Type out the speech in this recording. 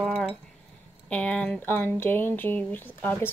And on JNG, which is August.